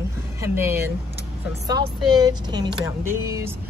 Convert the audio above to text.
And then some sausage, Tammy's Mountain Dews.